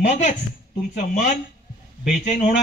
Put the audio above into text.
मगच तुमचं मन बेचैन होणार.